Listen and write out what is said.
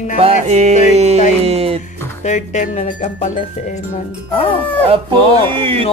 Pait. Third time na nag-ampalaya si Eman. Ah, Pait.